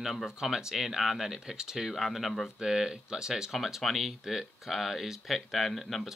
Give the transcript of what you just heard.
Number of comments in, and then it picks 2, and the number of the, let's say it's comment 20 that is picked, then number